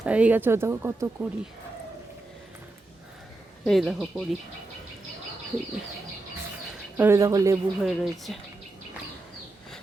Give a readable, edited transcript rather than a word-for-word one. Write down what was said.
আর এই গাছে দেখো কত কড়ি, এই দেখো কড়ি, আর এই দেখো লেবু হয়ে রয়েছে।